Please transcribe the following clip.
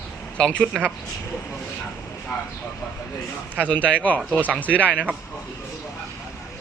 2 ชุดนะครับ ถ้าสนใจก็โทรสั่งซื้อได้นะครับ